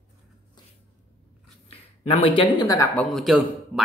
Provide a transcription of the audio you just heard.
59 chúng ta đọc bộ ngữ chương.